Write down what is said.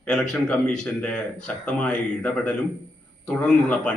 Election കമ്മീഷന്റെ ശക്തമായ ഇടപെടലും തുടർന്നുള്ള.